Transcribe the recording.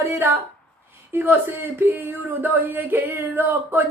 이것을 비유로 너희에게 일렀거니와.